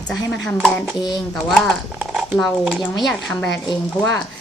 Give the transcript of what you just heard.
จะให้มาทำแบรนด์เอง แต่ว่าเรายังไม่อยากทำแบรนด์เอง เพราะว่า